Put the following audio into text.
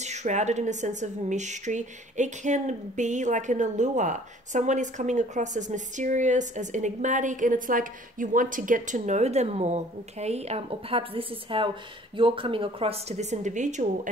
Shrouded in a sense of mystery. It can be like an allure. Someone is coming across as mysterious, as enigmatic, and it's like you want to get to know them more, okay? Or perhaps this is how you're coming across to this individual.